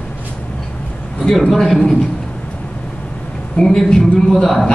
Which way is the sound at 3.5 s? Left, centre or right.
Centre.